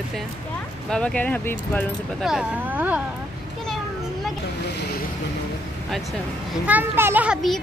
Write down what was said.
हैं। बाबा कह रहे हैं हबीब वालों से पता करते हैं। अच्छा, हम पहले हबीब।